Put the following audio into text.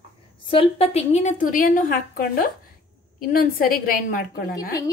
ಸ್ವಲ್ಪ ತೆಂಗಿನ ತುರಿಯನ್ನು ಹಾಕ್ಕೊಂಡು ಇನ್ನೊಂದು ಸರಿ ಗ್ರೈಂಡ್ ಮಾಡ್ಕೊಳ್ಳೋಣ.